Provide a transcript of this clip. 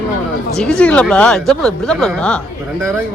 ஜிகு ஜிகு இல்லைப்ல, இதான் இப்படி தான் இருக்கணும். 2000.